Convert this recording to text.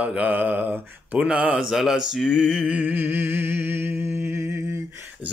mpo nazala sûr.